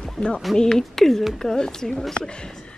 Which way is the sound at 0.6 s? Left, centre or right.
Centre.